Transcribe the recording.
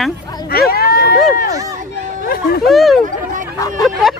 Ayo.